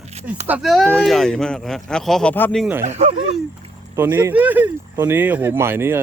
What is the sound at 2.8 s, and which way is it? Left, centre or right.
Speech, right.